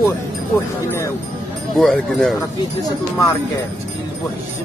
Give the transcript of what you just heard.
بوح القناوي. بوح القناوي. راه فيه ثلاثة الماركات، كاين البوح.